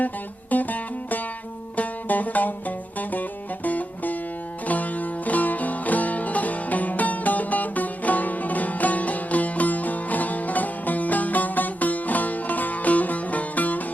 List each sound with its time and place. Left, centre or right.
0.5 s music: left